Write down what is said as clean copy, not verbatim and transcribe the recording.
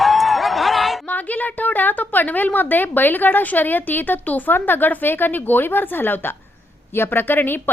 मागील आठवड्यात पनवेलमध्ये बैलगाडा शर्यतीत तुफान दगडफेक आणि गोळीबार झाला होता. या प्रकरणी.